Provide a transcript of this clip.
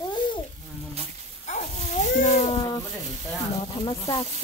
Nó mỏ thắm massage.